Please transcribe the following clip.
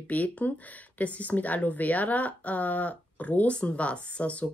Gebeten. Das ist mit Aloe Vera, Rosenwasser. So.